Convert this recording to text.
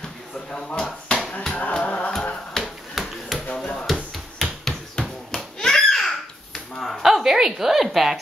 Il s'appelle Max. Il s'appelle Max. C'est son nom. Max. Oh, very good, Bex.